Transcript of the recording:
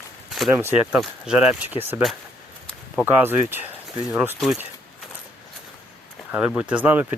Подивимося, як там жеребчики себе показують, ростуть. А ви будьте з нами.